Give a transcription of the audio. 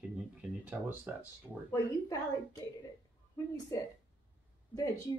Can you tell us that story? Well, you validated it when you said that you